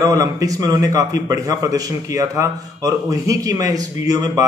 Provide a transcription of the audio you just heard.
Olympics में उन्होंने काफ़ी बढ़िया प्रदर्शन किया था और उन्हीं की मैं इस वीडियो में बात।